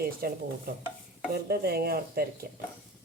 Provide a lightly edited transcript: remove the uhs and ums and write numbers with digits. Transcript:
ടേസ്റ്റാണ് പോകും കേട്ടോ. വെറുതെ തേങ്ങ വറുത്തരയ്ക്കുക.